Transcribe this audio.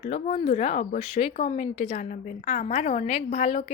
বন্ধুরা অবশ্যই কমেন্টে জানাবেন। আমার অনেক ভালো।